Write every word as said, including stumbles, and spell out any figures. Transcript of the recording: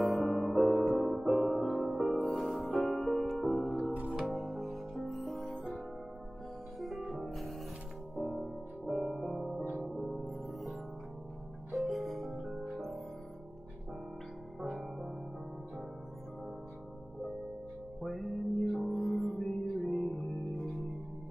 When you're weary.